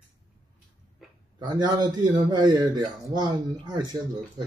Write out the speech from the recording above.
咱家的地呢卖22000多块。